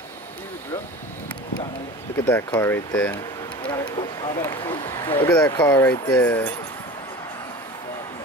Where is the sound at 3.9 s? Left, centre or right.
Centre.